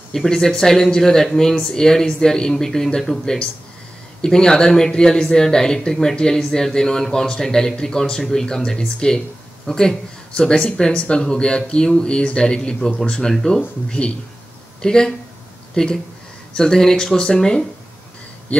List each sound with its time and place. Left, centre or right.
0.1 s a man's voice: centre; by 18.6 s left